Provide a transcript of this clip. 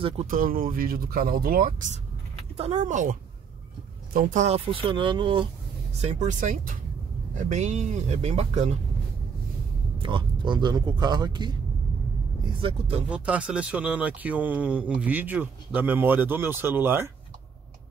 Executando o vídeo do canal do Lox e tá normal, ó. Então tá funcionando 100%. É bem bacana. Ó, tô andando com o carro aqui e executando. Vou estar selecionando aqui um vídeo da memória do meu celular.